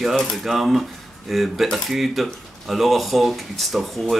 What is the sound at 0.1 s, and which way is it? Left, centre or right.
Speech, centre.